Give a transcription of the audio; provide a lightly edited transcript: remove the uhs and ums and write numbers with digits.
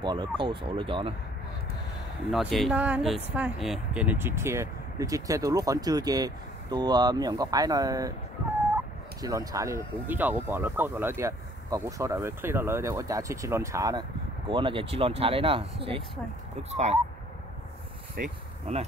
Pom lawv post lawv cov no. No ces nws tsis dhia tus lub qhov ntswg ces tus me nyuam nkauj qaib no tsis los ntshav li. Kuv ib co kuv pom lawv post lawv tias kom kuv show daim clip rau lawv tias ua cas tsis los ntshav na. Kuv no ces tsis los ntshav li na. See? Looks fine. See? No na.